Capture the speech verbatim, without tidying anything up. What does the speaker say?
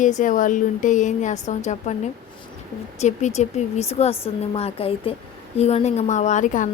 చేసే వాళ్ళు ఉంటే ఏం చేస్తాం చెప్పండి. చెప్పి చెప్పి విసుగు వస్తుంది మాకైతే. ఇదిగోండి, ఇంకా మా వారికి.